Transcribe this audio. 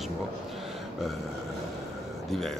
Diverso.